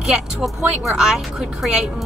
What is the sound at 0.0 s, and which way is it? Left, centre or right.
A woman's voice, centre.